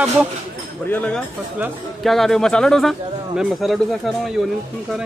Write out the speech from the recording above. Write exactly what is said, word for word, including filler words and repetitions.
आपको? बढ़िया लगा, फर्स्ट क्लास। क्या खा रहे हो, मसाला डोसा? मैं मसाला डोसा खा रहा हूँ, ये ओनियन खा रहे हैं।